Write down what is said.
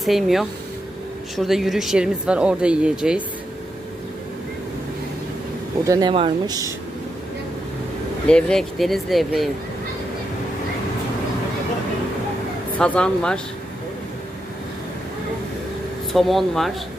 Sevmiyor. Şurada yürüyüş yerimiz var. Orada yiyeceğiz. Burada ne varmış? Levrek, deniz levreği. Sazan var. Somon var.